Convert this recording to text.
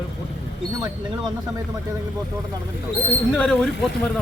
ഇന്ന് നിങ്ങൾ വന്ന സമയത്ത് മറ്റേതെങ്കിലും പോസ്റ്റ്മോർട്ടം നടന്നിട്ടുണ്ടോ? ഇന്ന് വരെ ഒരു പോസ്റ്റ്മോർട്ടം.